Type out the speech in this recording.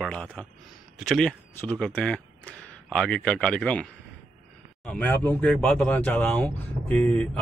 पड़ रहा था। तो चलिए शुरू करते हैं आगे का कार्यक्रम। मैं आप लोगों को एक बात बताना चाह रहा हूँ कि।